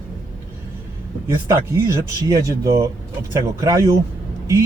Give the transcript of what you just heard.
Jest taki, że przyjedzie do obcego kraju i